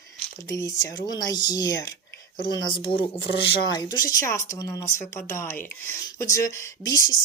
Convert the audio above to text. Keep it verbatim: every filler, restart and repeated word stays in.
Подивіться, руна Єр, руна збору врожаю. Дуже часто вона у нас випадає. Отже, більшість.